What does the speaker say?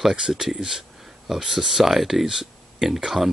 Complexities of societies in conflict.